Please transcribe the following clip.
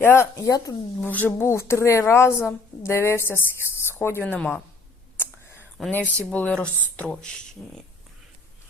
Я тут вже був три рази, дивився, сходів нема. Вони всі були розтрощені.